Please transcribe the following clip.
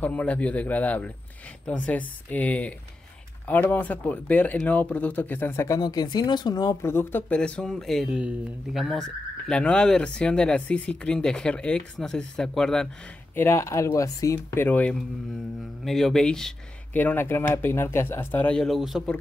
Fórmulas biodegradables. Entonces, ahora vamos a ver el nuevo producto que están sacando, que en sí no es un nuevo producto, pero es digamos, la nueva versión de la CC Cream de HairX. No sé si se acuerdan, era algo así, pero en medio beige, que era una crema de peinar que hasta ahora yo lo uso.